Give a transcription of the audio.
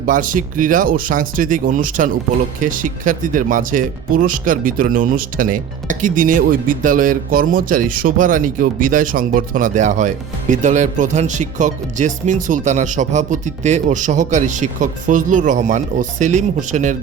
বার্ষিক ক্রীড়া ও সাংস্কৃতিক অনুষ্ঠান উপলক্ষে শিক্ষার্থীদের মাঝে পুরস্কার বিতরণী অনুষ্ঠানে একই দিনে ওই বিদ্যালয়ের কর্মচারী শোভা রানীকেও বিদায় সংবর্ধনা দেওয়া হয়। বিদ্যালয়ের প্রধান শিক্ষক জেসমিন সুলতানার সভাপতিত্বে ও সহকারী শিক্ষক ফজলুর রহমান ও সেলিম হোসেনের।